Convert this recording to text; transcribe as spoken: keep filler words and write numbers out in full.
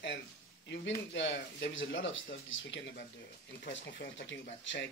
And you've been uh, there is a lot of stuff this weekend about the in press conference talking about Cech.